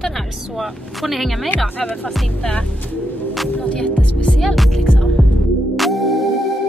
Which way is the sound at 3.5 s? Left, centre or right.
Left.